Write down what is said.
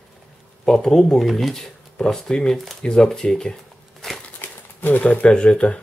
Попробую лить простыми из аптеки. Ну, это опять же, это